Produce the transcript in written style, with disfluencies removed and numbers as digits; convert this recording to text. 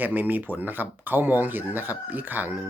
บไม่มีผลนะครับ เขามองเห็นนะครับ อีกข้างหนึ่ง